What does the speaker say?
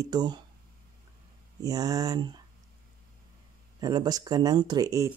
Ito. Yan. Lalabas ka ng 3/8.